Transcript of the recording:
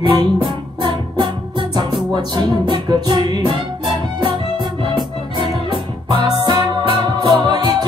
云，唱出我情的歌曲，把山当作一。